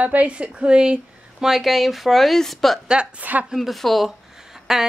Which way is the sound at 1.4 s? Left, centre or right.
Centre.